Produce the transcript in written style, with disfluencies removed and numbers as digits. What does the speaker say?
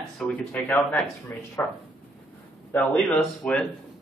So we could take out an x from each term. That'll leave us with